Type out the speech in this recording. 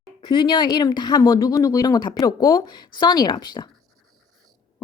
그녀의 이름 다 뭐 누구누구 이런 거 다 필요 없고 써니라 합시다.